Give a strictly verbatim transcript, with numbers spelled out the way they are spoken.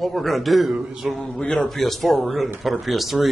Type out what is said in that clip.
What we're gonna do is when we get our P S four, we're gonna put our P S three.